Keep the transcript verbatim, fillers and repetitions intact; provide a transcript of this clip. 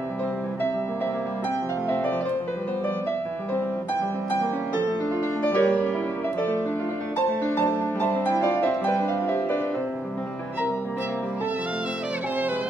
(no speech)